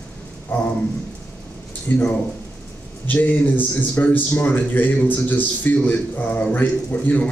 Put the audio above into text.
You know, Jane is very smart, and you're able to just feel it right, you know,